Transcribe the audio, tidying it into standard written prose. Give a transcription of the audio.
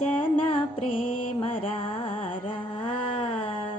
ప్రేమరారా.